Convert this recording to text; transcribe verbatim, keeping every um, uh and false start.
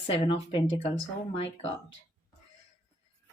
Seven of Pentacles. Oh my God.